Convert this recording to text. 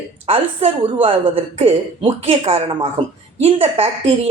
Ulcer உருவாவதற்கு முக்கிய காரணமாகும். இந்த பாக்டீரியா.